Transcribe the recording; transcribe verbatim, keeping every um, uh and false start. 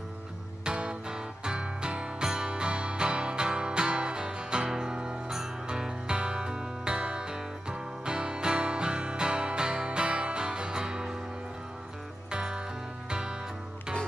(no speech)